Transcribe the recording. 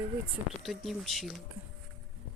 Дивіться, тут одні бджілки.